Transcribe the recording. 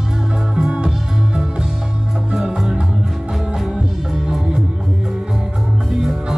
Jangan menulis di.